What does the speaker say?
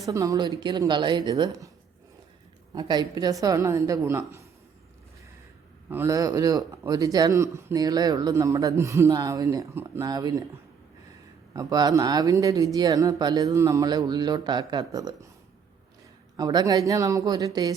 നമ്മളൊരിക്കലും കളയരുത്. ആ കയ്പ്പ് രസമാണ് അതിന്റെ ഗുണം. നമ്മൾ ഒരു ചാൺ നീളമേ ഉള്ളൂ നമ്മുടെ നാവിന്. അപ്പോൾ ആ നാവിന്റെ രുചിയാണ് പലതും നമ്മളെ ഉള്ളിലോട്ടാക്കാത്തത്. അവിടെ കഴിഞ്ഞാൽ നമുക്കൊരു ടേസ്റ്റ്.